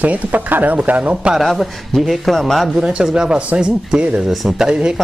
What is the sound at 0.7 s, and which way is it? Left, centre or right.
Speech, right.